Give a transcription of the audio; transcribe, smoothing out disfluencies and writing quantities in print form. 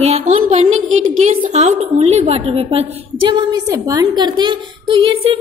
On burning it gives out only water vapour. जब हम इसे बर्न करते हैं तो ये सिर्फ